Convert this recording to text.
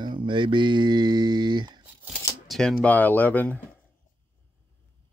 Maybe 10 by 11.